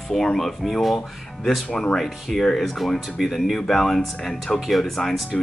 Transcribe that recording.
Form of mule. This one right here is going to be the New Balance and Tokyo Design Studio.